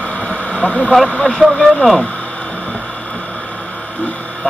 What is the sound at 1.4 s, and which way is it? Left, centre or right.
Speech, centre.